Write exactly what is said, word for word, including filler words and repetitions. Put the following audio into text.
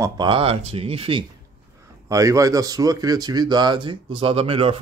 Parte, enfim. Aí vai da sua criatividade usar da melhor